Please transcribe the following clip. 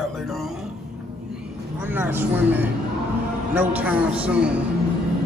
Later on. I'm not swimming no time soon.